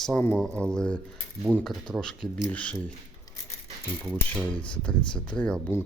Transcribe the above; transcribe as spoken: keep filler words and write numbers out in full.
Само, але бункер трошки більший. Там виходить тридцять три, а бункер.